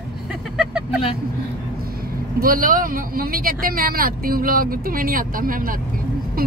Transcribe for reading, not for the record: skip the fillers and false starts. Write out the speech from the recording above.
बोलो, मम्मी कहते हैं मैं बनाती हूँ व्लॉग, तुम्हें नहीं आता, मैं बनाती हूँ।